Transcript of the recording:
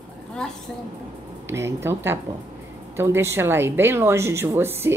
Ah, sempre. É, então tá bom. Então deixa ela aí, bem longe de você.